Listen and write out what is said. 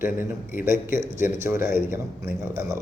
10-നും ഇടയ്ക്ക് ജനിച്ചവരായിരിക്കണം നിങ്ങൾ എന്നുള്ളത്.